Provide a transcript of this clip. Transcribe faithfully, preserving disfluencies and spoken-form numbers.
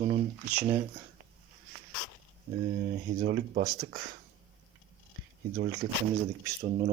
Bunun içine e, hidrolik bastık. Hidrolikle temizledik pistonun.